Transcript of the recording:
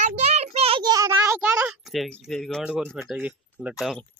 तेरी गांड कोनी फटेगी लट्टा में।